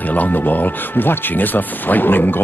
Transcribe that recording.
Along the wall, watching as the frightening